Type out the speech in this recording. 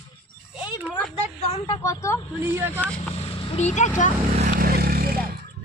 এই মাছটার দামটা কত? 20 টাকা। 20 টাকা। দিয়ে দাও।